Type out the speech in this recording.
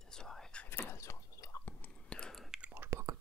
C'est soirée révélation ce soir. Je mange beaucoup.